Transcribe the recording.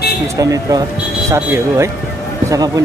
इष्टमित्र साथीहरू है सँग पनि।